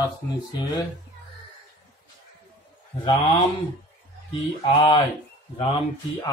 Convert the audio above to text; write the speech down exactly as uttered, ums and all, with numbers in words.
प्रश्न छै राम की आय, राम की।